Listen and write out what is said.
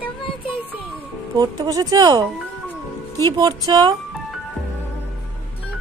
পড়তে বসেছো? কি পড়ছো?